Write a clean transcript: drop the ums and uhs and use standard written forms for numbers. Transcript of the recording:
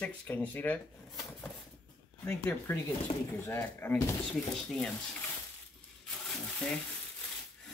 Can you see that? I think they're pretty good speakers. I mean, speaker stands. Okay.